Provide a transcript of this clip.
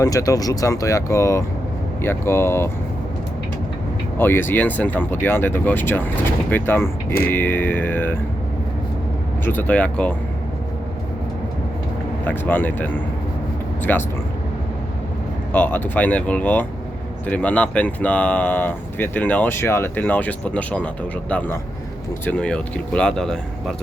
Kończę to, wrzucam to jako. O, jest Jensen, tam podjadę do gościa, coś popytam i wrzucę to jako tak zwany ten zwiastun. O, a tu fajne Volvo, który ma napęd na dwie tylne osie, ale tylna oś jest podnoszona. To już od dawna funkcjonuje, od kilku lat, ale bardzo.